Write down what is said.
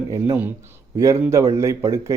என்னும் உயர்ந்த வெள்ளை படுக்கை.